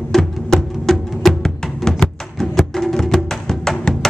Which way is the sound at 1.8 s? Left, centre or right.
Centre.